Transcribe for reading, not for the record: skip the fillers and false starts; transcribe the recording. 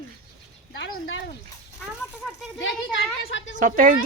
দারুন দারুন। দেখি কারটা সব থেকে।